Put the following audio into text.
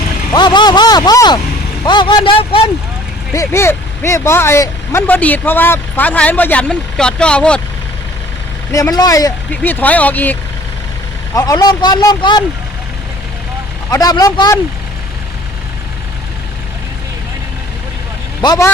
พอ พอ พอ พอ พอก่อน เดี๋ยวก่อน พี่ บ่ ไอ้ มันบ่ดีด เพราะว่าฝาท้ายมันบ่ยัน มันจอดจ่อโพด เนี่ยมันลอย พี่ถอยออกอีก เอาลงก่อน ลงก่อน เอาดำลงก่อน บ่ บ่